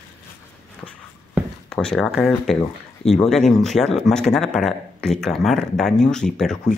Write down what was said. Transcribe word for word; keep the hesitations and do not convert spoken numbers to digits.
Pues, pues se le va a caer el pelo. Y voy a denunciarlo más que nada para reclamar daños y perjuicios.